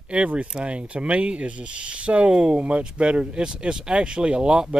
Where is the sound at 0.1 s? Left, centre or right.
Right.